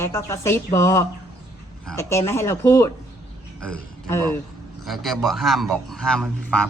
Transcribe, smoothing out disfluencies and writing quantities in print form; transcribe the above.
ก็กระซิบบอก ครับ แต่แกไม่ให้เราพูด เออแกบอก เออ แกบอกห้ามให้พี่ฟ้า